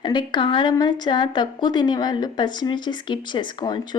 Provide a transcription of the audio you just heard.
అంటే కారం అనేది చాలా తక్కువ తినేవాళ్ళు పచ్చిమిర్చి స్కిప్ చేసుకోవచ్చు.